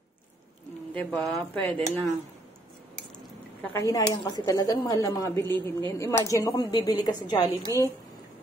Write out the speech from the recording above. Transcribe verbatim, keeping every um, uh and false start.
Mm, diba? Pwede na. Kakahinayang kasi talagang mahal na mga bilihin ngayon. Imagine mo kung bibili ka sa Jollibee.